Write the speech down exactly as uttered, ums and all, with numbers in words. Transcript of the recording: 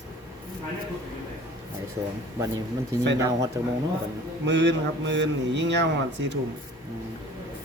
บ่ายสองบัดนี้มันสิยิงยาวฮอดจักโมงเนาะบัดนี้ มื้ออื่นครับมื้ออื่นนี่ยิงยาวฮอดสี่ทุ่ม อืม